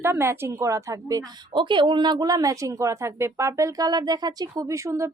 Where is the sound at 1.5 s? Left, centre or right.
Right.